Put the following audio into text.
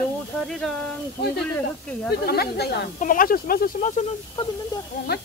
살이랑 둥글레 흑게 야. 그만 마셨어, 마셨어, 마셨어. 카드.